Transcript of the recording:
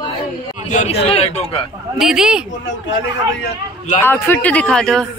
दीदी आउटफिट तो दिखा दो।